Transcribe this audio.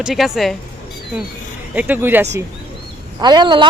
ঠিক আছে, একটু ঘুরে আসি। আরে আল্লাহ।